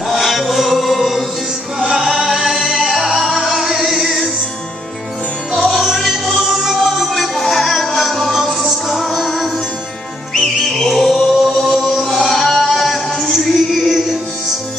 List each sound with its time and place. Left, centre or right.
0.1 s music: centre
1.8 s music: centre
5.5 s music: centre
10.6 s music: centre
11.3 s music: centre